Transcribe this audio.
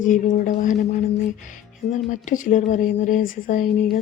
ജീവികളുടെ വാഹനമാണെന്ന്. എന്നാൽ മറ്റു ചിലർ പറയുന്നു രഹസ്യ സൈനിക.